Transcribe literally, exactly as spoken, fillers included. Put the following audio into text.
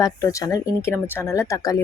Back to channel. இன்றைக்கி நம்ம சேனலில் தக்காளி.